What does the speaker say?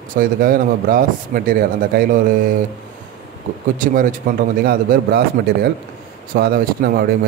So இதுக்காக நம்ம பிராஸ் material, அந்த கையில் ஒரு குச்சி மாதிரி வச்சு பண்ணுறோம் பார்த்திங்கன்னா, அது பேர் பிராஸ் மெட்டீரியல். ஸோ அதை வச்சுட்டு நம்ம அப்படியே.